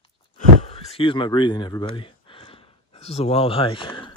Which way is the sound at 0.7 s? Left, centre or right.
Centre.